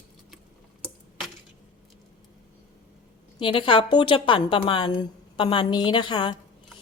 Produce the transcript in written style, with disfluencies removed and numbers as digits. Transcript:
นี่นะคะ ปูจะปั่นประมาณนี้นะคะ